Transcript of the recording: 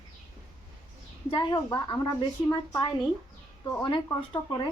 যাই হোক বা আমরা বেশি মাছ পাইনি, তো অনেক কষ্ট করে।